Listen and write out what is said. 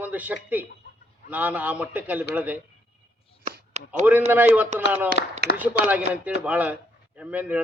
ಒಂದು ಶಕ್ತಿ, ನಾನು ಆ ಮಟ್ಟಕ್ಕೆ ಅಲ್ಲಿ ಬೆಳೆದೆ. ಅವರಿಂದನೇ ಇವತ್ತು ನಾನು ಪ್ರಿನ್ಸಿಪಾಲ್ ಆಗಿನ ಅಂತೇಳಿ ಭಾಳ ಹೆಮ್ಮೆಯಿಂದ.